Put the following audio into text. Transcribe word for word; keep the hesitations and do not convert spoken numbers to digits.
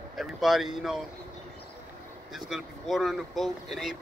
Everybody, you know, there's gonna be water in the boat. It ain't.